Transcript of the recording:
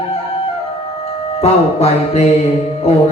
เป้าไกวเปลโอ